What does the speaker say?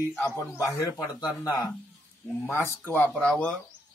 आपण बाहेर पडताना मास्क वापरावं.